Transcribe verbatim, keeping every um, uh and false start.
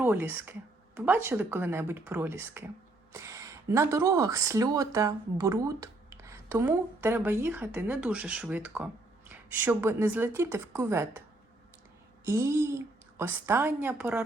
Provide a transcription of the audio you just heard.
Проліски. Ви бачили коли-небудь проліски? На дорогах сльота, бруд, тому треба їхати не дуже швидко, щоб не злетіти в кювет. І остання пора.